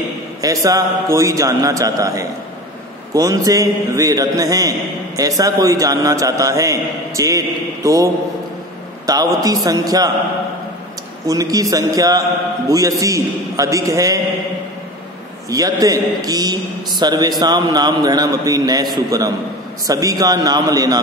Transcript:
ऐसा कोई जानना चाहता है। कौन से वे रत्न हैं, ऐसा कोई जानना चाहता है। चेत तो तावती संख्या, उनकी संख्या भूयसी अधिक है। यत की सर्वेषां नाम ग्रहणमपि न सुकरम, सभी का नाम लेना।